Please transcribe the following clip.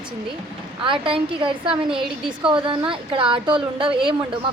వచ్చింది. ఆ టైంకి కలిసి ఆమెను ఏడికి తీసుకోవదన్నా ఇక్కడ ఆటోలు ఉండవు, ఏముండవు. మా.